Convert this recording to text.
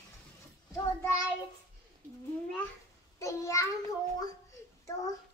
तो गाइस मैं तैयार हूँ। तो।